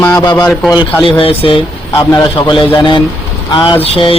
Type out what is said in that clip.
মা বাবার কোল খালি হয়েছে, আপনারা সকলেই জানেন। আজ সেই